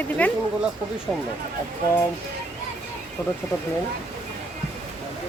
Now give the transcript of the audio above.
দিবেন। পিনগুলো খুবই সুন্দর, একদম ছোট ছোট পিন।